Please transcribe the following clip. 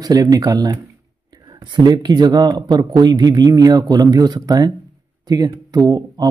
Slab निकालना है। Slab की जगह पर कोई भी बीम या कॉलम भी हो सकता है, ठीक है। तो